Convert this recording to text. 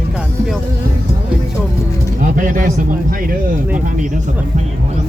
การเที่ยว ชม ไปได้สมุนไพรเด้อมาทางนี้เด้อสมุนไพรพอ